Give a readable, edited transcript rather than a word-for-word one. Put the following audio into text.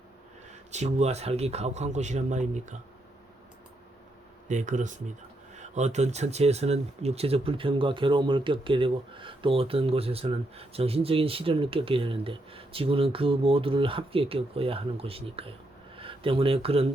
지구가 살기 가혹한 곳이란 말입니까? 네, 그렇습니다. 어떤 천체에서는 육체적 불편과 괴로움을 겪게 되고 또 어떤 곳에서는 정신적인 시련을 겪게 되는데 지구는 그 모두를 함께 겪어야 하는 곳이니까요. 때문에 그런